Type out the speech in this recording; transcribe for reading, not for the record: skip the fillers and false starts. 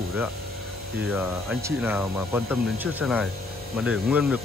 Đấy ạ. Thì anh chị nào mà quan tâm đến chiếc xe này mà để nguyên được.